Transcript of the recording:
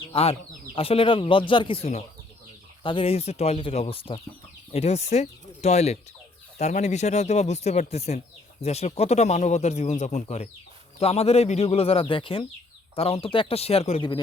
আর আসলে এটা লজ্জার কিছু না, তাদের এই হচ্ছে টয়লেটের অবস্থা, এটা হচ্ছে টয়লেট। তার মানে বিষয়টা হয়তো বা বুঝতে পারতেছেন যে আসলে কতটা মানবতার জীবনযাপন করে। তো আমাদের এই ভিডিওগুলো যারা দেখেন তারা অন্তত একটা শেয়ার করে দিবেন।